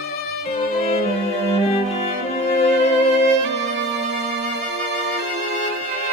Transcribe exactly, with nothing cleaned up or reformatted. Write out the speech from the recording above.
(no speech)